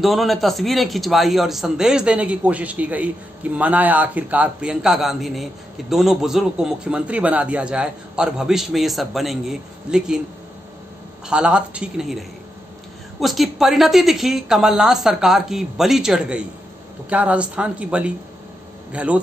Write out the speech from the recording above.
दोनों ने तस्वीरें खिंचवाई और संदेश देने की कोशिश की गई कि मनाया आखिरकार प्रियंका गांधी ने कि दोनों बुजुर्ग को मुख्यमंत्री बना दिया जाए और भविष्य में ये सब बनेंगे। लेकिन हालात ठीक नहीं रहे, उसकी परिणति दिखी, कमलनाथ सरकार की बलि चढ़ गई। तो क्या राजस्थान की बलि गहलोत?